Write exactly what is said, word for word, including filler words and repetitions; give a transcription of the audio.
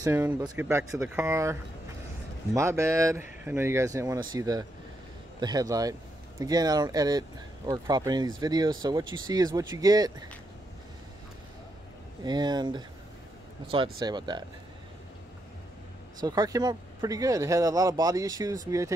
Soon. Let's get back to the car. My bad. I know you guys didn't want to see the, the headlight. Again, I don't edit or crop any of these videos, so what you see is what you get. And that's all I have to say about that. So the car came out pretty good. It had a lot of body issues. We had to take